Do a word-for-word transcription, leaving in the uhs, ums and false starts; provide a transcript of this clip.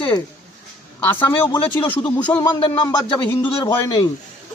আসামেও বলেছিল শুধু মুসলমানদের নাম বাদ যাবে, হিন্দুদের ভয় নেই।